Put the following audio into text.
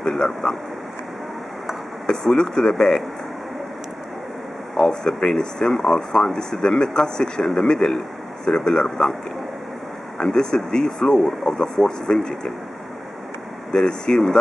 Cerebellar peduncle. If we look to the back of the brainstem, I'll find this is the cut section in the middle cerebellar peduncle, and this is the floor of the fourth ventricle. There is here.